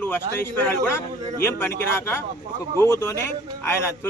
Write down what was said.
అష్టైశ్వర్యాలు కూడా ఏం పనికిరాక ఒక గోవుతోనే ఆయన.